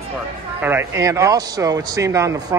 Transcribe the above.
Work. All right, and also it seemed on the front.